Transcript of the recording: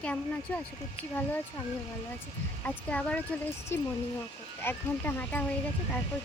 কেমন আছো? আশা করছি ভালো আছো, আমিও ভালো আছি। আজকে আবারও চলে এসেছি মর্নিং ওয়াক করতে। 1 ঘন্টা হাঁটা হয়ে গেছে, তারপর।